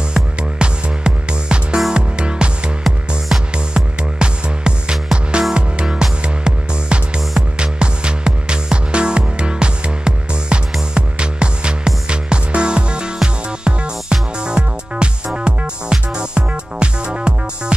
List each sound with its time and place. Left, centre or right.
0.1 s music: centre
3.5 s music: centre